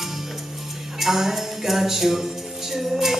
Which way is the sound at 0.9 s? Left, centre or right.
Centre.